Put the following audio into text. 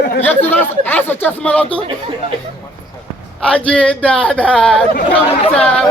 एक जण असा चष्मा लावतो, अजय दादा तुमचा.